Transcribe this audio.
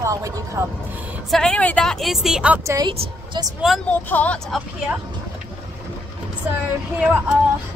When you come. So anyway, that is the update. Just one more part up here. So here are